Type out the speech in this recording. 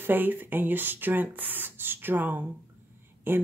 Faith and your strengths strong in.